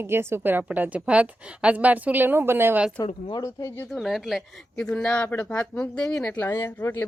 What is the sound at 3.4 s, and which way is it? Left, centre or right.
Speech, left.